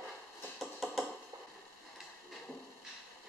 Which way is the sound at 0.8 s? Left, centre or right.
Centre.